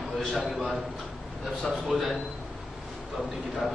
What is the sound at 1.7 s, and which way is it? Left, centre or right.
Speech, centre.